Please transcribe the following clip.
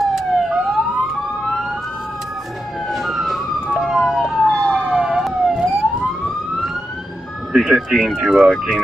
315 to K.